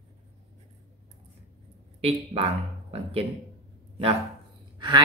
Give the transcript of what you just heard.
X bằng 9. Nào, hai.